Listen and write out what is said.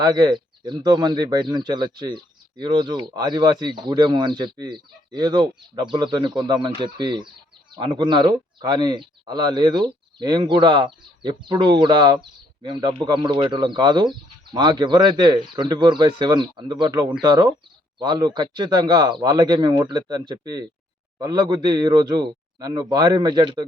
అలాగే ఎంతోమంది బయట నుంచి వచ్చి ఈరోజు ఆదివాసీ గూడెము అని చెప్పి ఏదో డబ్బులతోని కొందామని చెప్పి అనుకున్నారు. కానీ అలా లేదు. మేము కూడా ఎప్పుడూ కూడా మేము డబ్బు కమ్ముడు పోయేటోళ్ళం కాదు. మాకు ఎవరైతే 24/7 అందుబాటులో ఉంటారో వాళ్ళు ఖచ్చితంగా వాళ్ళకే మేము ఓట్లు అని చెప్పి బల్లగుద్ది ఈరోజు నన్ను భారీ మెజార్టీతో.